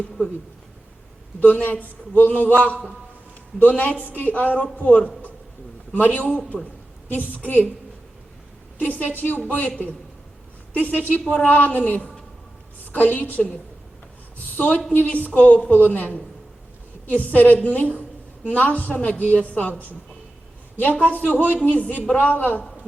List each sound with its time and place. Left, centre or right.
1.4 s a man's voice: left
6.1 s a man's voice: left
8.9 s a man's voice: left
9.6 s a woman's voice: left
13.1 s a man's voice: left
14.5 s a woman's voice: left
17.2 s a man's voice: left